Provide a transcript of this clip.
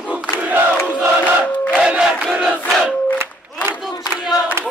Hukukçuya uzanan eller kırılsın. Hukukçuya.